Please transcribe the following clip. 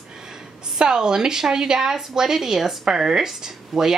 So let me show you guys what it is first. Well,